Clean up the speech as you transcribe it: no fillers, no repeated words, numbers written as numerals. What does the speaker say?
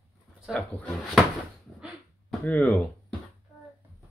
Co? A v kuchyni. Jo.